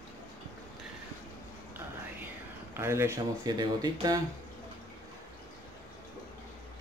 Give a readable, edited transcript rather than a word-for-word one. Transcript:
Ahí le echamos 7 gotitas.